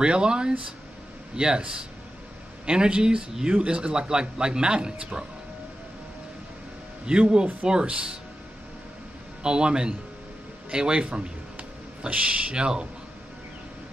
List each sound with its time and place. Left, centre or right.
0.0 s a man's voice: centre
7.1 s speech: centre
9.4 s speech: centre